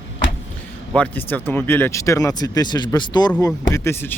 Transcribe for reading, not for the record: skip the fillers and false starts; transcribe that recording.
Вартість автомобіля 14 тисяч без торгу.